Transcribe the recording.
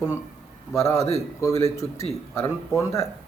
வராது கோவிலைச் சுற்றி அரண் போன்ற.